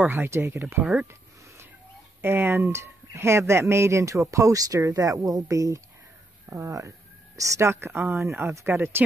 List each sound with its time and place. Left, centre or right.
0.1 s speech: right
2.2 s speech: right
7.7 s speech: right